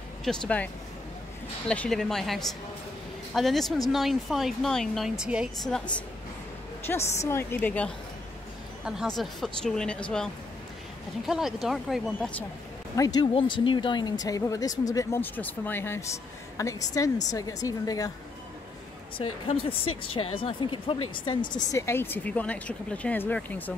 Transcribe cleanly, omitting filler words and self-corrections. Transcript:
Just about. Unless you live in my house. And then this one's 959.98, so that's just slightly bigger and has a footstool in it as well. I think I like the dark grey one better. I do want a new dining table, but this one's a bit monstrous for my house, and it extends so it gets even bigger. So it comes with 6 chairs, and I think it probably extends to sit 8 if you've got an extra couple of chairs lurking somewhere.